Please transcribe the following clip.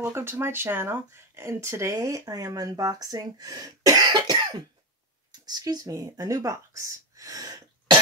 Welcome to my channel, and today I am unboxing excuse me, a new box.